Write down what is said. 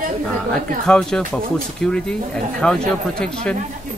Agriculture for food security and cultural protection.